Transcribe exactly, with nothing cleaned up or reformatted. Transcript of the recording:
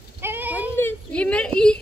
ये मेरे ये।